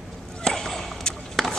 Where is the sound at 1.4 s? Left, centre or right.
Centre.